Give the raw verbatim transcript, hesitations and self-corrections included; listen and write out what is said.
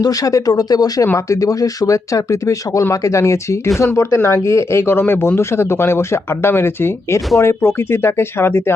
বন্ধুর সাথে টোটোতে বসে মাতৃদিবসের শুভেচ্ছা পৃথিবীর সকল মাকে জানিয়েছি। টিউশন পড়তে না গিয়ে এই গরমে বন্ধুর সাথে দোকানে বসে আড্ডা মেরেছি। এরপরে প্রকৃতির ডাকে সাড়া দিতে।